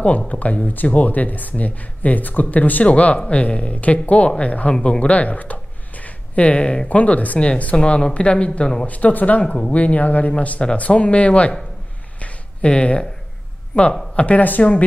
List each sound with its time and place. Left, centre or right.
0.3 s speech: left
8.8 s speech: left
12.2 s a sound: left
13.7 s speech: left